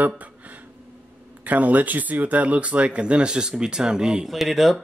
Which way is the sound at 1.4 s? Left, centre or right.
Right.